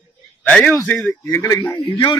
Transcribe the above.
தயவு செய்து எங்களுக்கு நான் எங்கேயோ.